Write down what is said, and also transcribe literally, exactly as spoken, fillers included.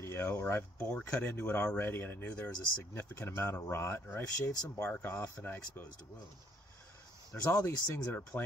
Or I've bore cut into it already and I knew there was a significant amount of rot, or I've shaved some bark off and I exposed a wound. There's all these things that are playing.